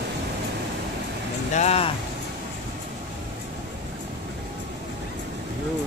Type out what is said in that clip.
Ganda. Yun.